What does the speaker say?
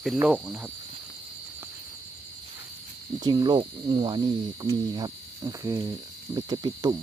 เป็นโรคนะครับ จริงโรคงัวนี่มีนะครับก็คือมันจะเป็นตุ่ม